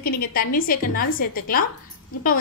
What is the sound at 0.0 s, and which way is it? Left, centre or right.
A woman's voice, left.